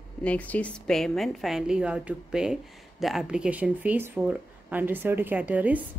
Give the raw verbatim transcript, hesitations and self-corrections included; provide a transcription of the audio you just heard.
Next is payment. Finally, you have to pay the application fees. For unreserved categories.